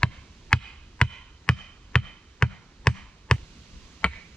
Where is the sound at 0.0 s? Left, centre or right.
Left.